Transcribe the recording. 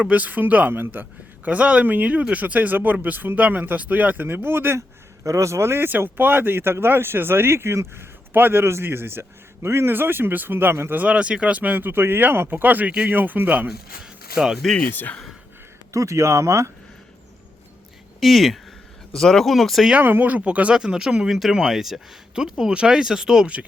Без фундамента. Казали мені люди, що цей забор без фундамента стояти не буде, розвалиться, впаде і так далі. За рік він впаде, розлізеться. Ну, він не зовсім без фундамента. Зараз якраз в мене тут є яма, покажу, який в нього фундамент. Так, дивіться. Тут яма. І за рахунок цієї ями можу показати, на чому він тримається. Тут виходить стовпчик.